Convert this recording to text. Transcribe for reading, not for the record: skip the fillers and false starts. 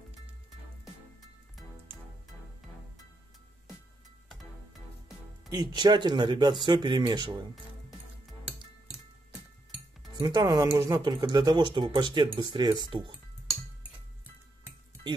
И тщательно, ребят, все перемешиваем. Сметана нам нужна только для того, чтобы паштет быстрее стух. И